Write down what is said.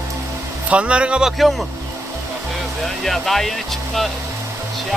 Fanlarına bakıyor mu? Bakıyoruz ya. Ya daha yeni çıkma şey.